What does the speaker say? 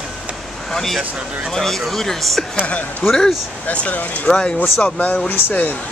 I want to eat Hooters. Hooters? That's what I want to eat. Ryan, what's up, man? What are you saying?